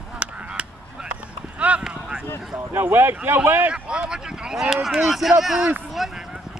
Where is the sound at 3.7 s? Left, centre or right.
Centre.